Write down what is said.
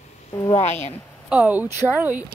Ryan. Oh, Charlie.